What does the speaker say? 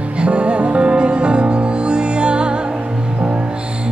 Hallelujah.